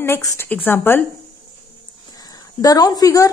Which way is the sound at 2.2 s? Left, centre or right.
Left.